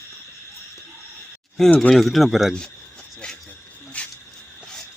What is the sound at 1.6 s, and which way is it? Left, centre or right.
Speech, left.